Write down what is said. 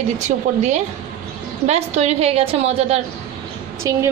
দিচ্ছি উপর দিয়ে। ব্যাস, তৈরি হয়ে গেছে মজাদার চিংড়ি।